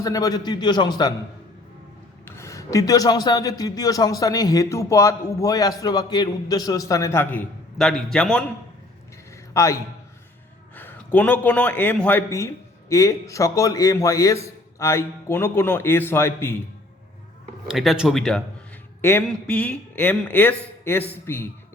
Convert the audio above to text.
এবার হচ্ছে তৃতীয় সংস্থান। তৃতীয় সংস্থান হচ্ছে তৃতীয় সংস্থানে হেতুপদ উভয় আশ্রয়বাক্যের উদ্দেশ্য স্থানে থাকে। দাঁড়ি। যেমন আই কোনো কোনো এম হয় পি, এ সকল এম হয় এস, I কোনো কোনো এস হয় পি। এটা ছবিটা M P M S S P.